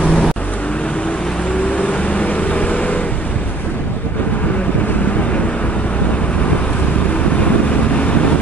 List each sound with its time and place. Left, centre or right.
0.0 s vehicle: centre
1.8 s vehicle: left